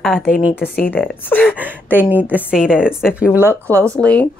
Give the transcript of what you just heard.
They need to see this. They need to see this. If you look closely,